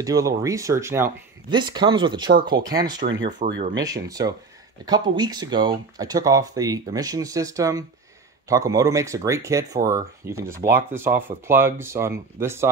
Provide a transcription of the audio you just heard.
Do a little research. Now, this comes with a charcoal canister in here for your emission. So a couple weeks ago, I took off the emission system. Takomoto makes a great kit for, you can just block this off with plugs on this side.